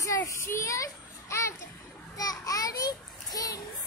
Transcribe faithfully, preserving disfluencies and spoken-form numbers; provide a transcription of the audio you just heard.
Shears and the Eddie Kings.